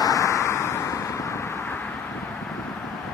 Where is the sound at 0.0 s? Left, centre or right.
Left.